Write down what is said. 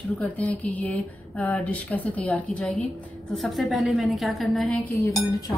शुरू करते हैं कि ये डिश कैसे तैयार की जाएगी। तो सबसे पहले मैंने क्या करना है कि ये मैंने।